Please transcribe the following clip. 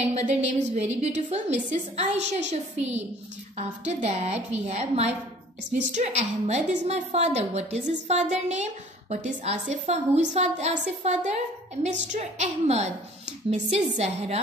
Grandmother name is very beautiful, Mrs. Aisha Shafi. After that we have my Mr. Ahmed is my father. What is his father name? What is Asif? Who is Asif father? Mr. Ahmed. Mrs. Zahra.